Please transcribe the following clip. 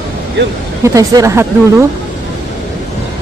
Kita istirahat dulu.